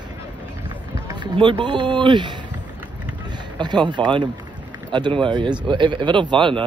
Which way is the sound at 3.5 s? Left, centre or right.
Centre.